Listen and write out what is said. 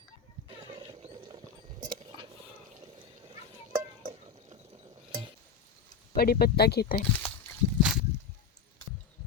कढीपत्ता घेत आहे.